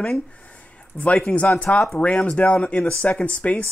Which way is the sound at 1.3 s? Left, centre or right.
Left.